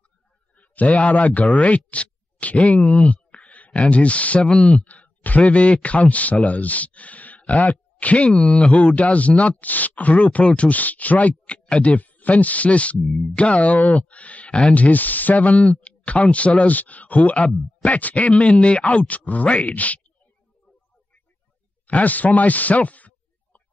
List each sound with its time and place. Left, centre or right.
0.6 s a man's voice: left
4.8 s speech: left
8.3 s speech: centre
14.7 s speech: left
21.8 s speech: left